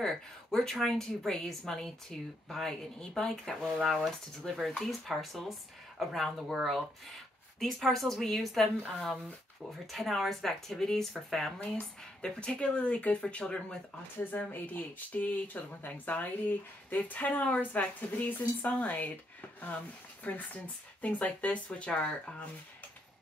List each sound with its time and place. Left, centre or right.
0.0 s speech: centre
14.3 s speech: left
20.2 s speech: left